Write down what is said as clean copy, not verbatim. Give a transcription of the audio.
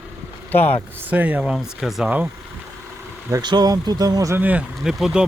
Так, все я вам сказав. Якщо вам тут може не подобається.